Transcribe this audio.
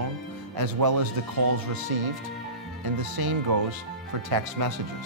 As well as the calls received, and the same goes for text messages.